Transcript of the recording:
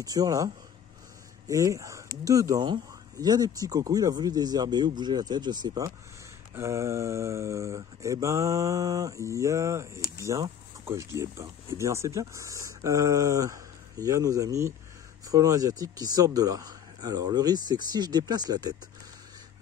Là. Et dedans, il y a des petits cocos. Il a voulu désherber ou bouger la tête, je sais pas. Eh ben, il y a... Eh bien, pourquoi je dis eh ben? Eh bien, c'est bien. Il y a nos amis frelons asiatiques qui sortent de là. Alors, le risque, c'est que si je déplace la tête,